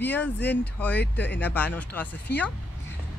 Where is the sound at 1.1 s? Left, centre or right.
Left.